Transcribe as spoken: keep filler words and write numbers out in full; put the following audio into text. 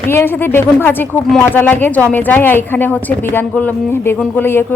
বিরিয়ানির সাথে বেগুন ভাজি খুব মজা লাগে, জমে যায়। আর এখানে হচ্ছে বিরিয়ানগুলো বেগুনগুলো ইয়ে।